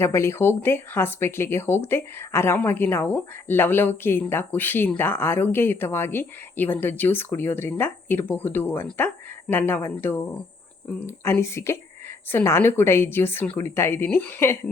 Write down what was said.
ಬಳಿ ಹೋಗದೆ, ಹಾಸ್ಪಿಟ್ಲಿಗೆ ಹೋಗದೆ ಆರಾಮಾಗಿ ನಾವು ಲವಲವಿಕೆಯಿಂದ, ಖುಷಿಯಿಂದ, ಆರೋಗ್ಯಯುತವಾಗಿ ಈ ಒಂದು ಜ್ಯೂಸ್ ಕುಡಿಯೋದ್ರಿಂದ ಇರಬಹುದು ಅಂತ ನನ್ನ ಒಂದು ಅನಿಸಿಕೆ. ಸೊ ನಾನು ಕೂಡ ಈ ಜ್ಯೂಸನ್ನು ಕುಡಿತಾ ಇದ್ದೀನಿ.